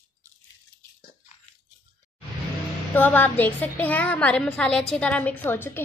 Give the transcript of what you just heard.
तो अब आप देख सकते हैं हमारे मसाले अच्छी तरह मिक्स हो चुके।